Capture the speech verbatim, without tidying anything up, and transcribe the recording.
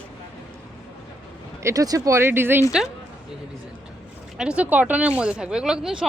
এটা হচ্ছে পরের ডিজাইনটা। এই যে ডিজাইনটা। এটা হচ্ছে কটনের মধ্যে থাকবে। এগুলো কিন্তু।